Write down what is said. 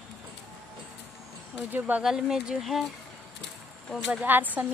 वो जो बगल में जो है वो बाजार समिति।